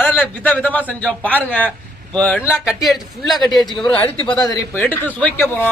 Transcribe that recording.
கலர்ல வித விதமா செஞ்சோம் பாருங்க. இப்போ எல்லாம் கட்டி அடிச்சு ஃபுல்லா கட்டி அடிச்சுங்க பாருங்க. அழுத்தி பார்த்தா தெரியும். இப்போ எடுத்து சுவைக்க போறோம்.